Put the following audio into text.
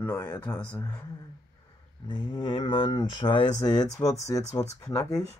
Neue Tasse. Nee, Mann, scheiße, jetzt wird's knackig.